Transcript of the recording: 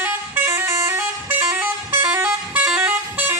(no speech)